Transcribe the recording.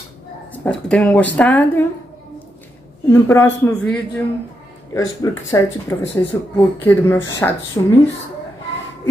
Espero que tenham gostado. No próximo vídeo eu explico certinho pra vocês o porquê do meu chá de sumiço.